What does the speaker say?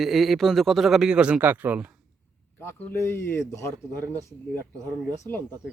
এই পর্যন্ত কত টাকা বিক্রি করছেন কাঁকরোল? কাঁকরোল এই ধর তো ধরে না, একটা ধরন গেছিলাম তাতে।